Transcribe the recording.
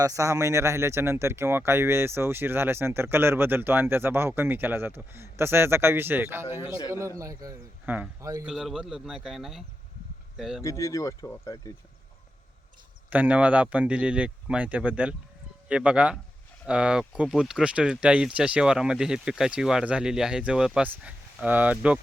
6 महिने राहिल्याच्या नंतर किंवा काही वेळेस उशीर झाल्याच्या नंतर कलर बदलतो आणि त्याचा भाव कमी केला जातो, तसा याचा काही विषय आहे का? कलर नाही काय. हां. कलर बदलत नाही, काय नाही त्याच्यामुळे. किती दिवस ठेवा, काय टेन्शन. धन्यवाद आपण दिलेली माहितीबद्दल. हे बघा, खूप उत्कृष्टरित्या ईदच्या शिवारामध्ये हे पिकाची वाढ झालेली आहे. जवळपास डोक.